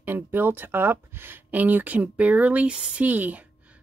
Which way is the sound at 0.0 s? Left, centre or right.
Right.